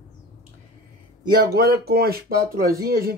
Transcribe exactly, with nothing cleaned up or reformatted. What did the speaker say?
E agora com a espátulazinha a gente